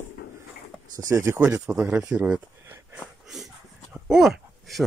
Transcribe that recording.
Соседи ходят, фотографируют. О, все.